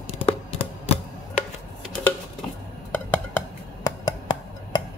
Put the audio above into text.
(no speech)